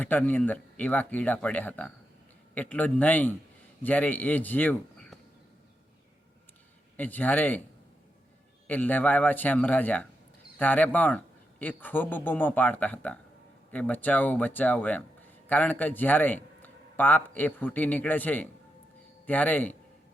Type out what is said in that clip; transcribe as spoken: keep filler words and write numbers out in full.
ગટરની અંદર એવા કીડા પડ્યા હતા. એટલો જ નહીં, જ્યારે એ જીવ એ જ્યારે એ લેવા આવ્યા છે યમરાજા, ત્યારે પણ એ ખૂબ બૂમો પાડતા હતા કે બચાવો, બચાવો એમ. કારણ કે જ્યારે પાપ એ ફૂટી નીકળે છે ત્યારે.